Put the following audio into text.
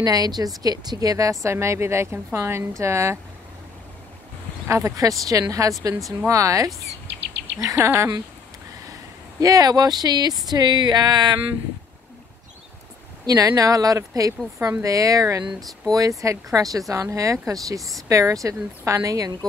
Teenagers get together so maybe they can find other Christian husbands and wives. Yeah, well, she used to, you know a lot of people from there, and boys had crushes on her because she's spirited and funny and